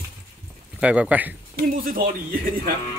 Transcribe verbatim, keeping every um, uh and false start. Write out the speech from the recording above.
快快快！你莫是逃离你。